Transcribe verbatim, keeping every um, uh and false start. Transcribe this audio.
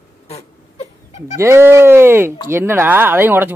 ஏய் என்னடா அதையும் உடச்சு.